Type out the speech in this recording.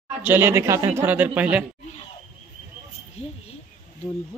चलिए दिखाते हैं थोड़ा देर पहले।